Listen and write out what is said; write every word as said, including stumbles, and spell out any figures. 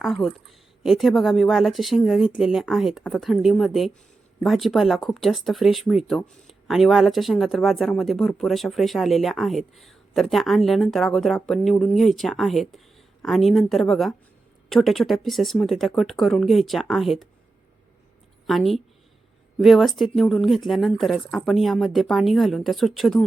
आहोत. येथे बघा, मी वालाच्या शेंगा घेतलेल्या आहेत. आता थंडीमध्ये भाजीपाला खूप जास्त फ्रेश मिळतो आणि वालाच्या शेंगा तर बाजारामध्ये भरपूर अशा फ्रेश आलेल्या आहेत. तर त्या आणल्यानंतर अगोदर आपण निवडून घ्यायच्या आहेत आणि नंतर बघा छोट्या छोट्या पीसेसमध्ये त्या कट करून घ्यायच्या आहेत. आणि व्यवस्थित निवडून घेतल्यानंतरच आपण यामध्ये पाणी घालून त्या स्वच्छ धुवून.